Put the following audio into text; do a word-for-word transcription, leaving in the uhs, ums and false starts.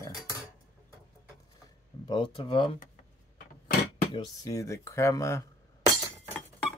Both of them, you'll see the crema.